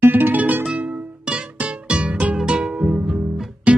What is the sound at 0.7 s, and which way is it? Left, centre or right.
Music, right.